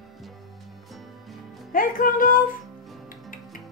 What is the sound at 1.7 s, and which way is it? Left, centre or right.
Music, left.